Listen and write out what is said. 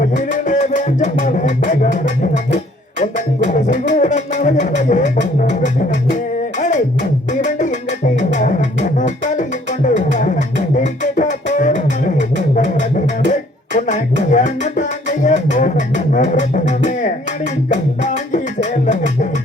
கோயிலிலே வேஞ்ச மலை தகரத்தினமே உந்தன் குடிசை கூட நவையலையே பொன்னரத்தினமே. அடே தீவண்டியும் கட்டி வாரம் முக்காலியும் கொண்டு வாரம் கேட்டா போறமடி தங்கரத்தினமே. உன்னை கல்யாணம் தான் செய்ய போறோம் ரத்தினமே. அடி கண்டாங்கி சேல கட்டி.